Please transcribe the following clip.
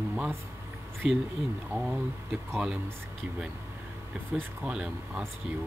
Must fill in all the columns given. The first column asks you